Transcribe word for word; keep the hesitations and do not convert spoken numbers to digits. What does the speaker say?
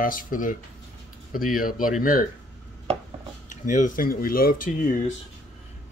For the for the uh, Bloody Mary. And the other thing that we love to use.